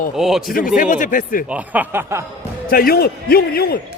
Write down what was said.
지승구 세 번째 패스. 자, 이용훈, 이용훈, 이용훈.